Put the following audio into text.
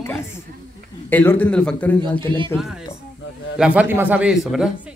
El orden de los factores no altera el producto. La Fátima sabe eso, ¿verdad?